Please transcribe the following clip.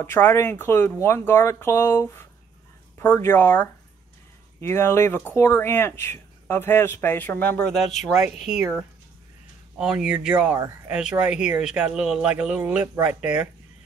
Try to include one garlic clove per jar. You're going to leave a 1/4 inch of headspace. Remember, that's right here on your jar. That's right here. It's got a little, like a little lip right there.